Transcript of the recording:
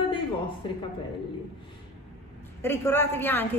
Dei vostri capelli. Ricordatevi anche